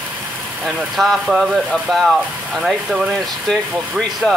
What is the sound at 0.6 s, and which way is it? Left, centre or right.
Speech, centre.